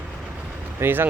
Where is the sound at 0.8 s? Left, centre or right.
Right.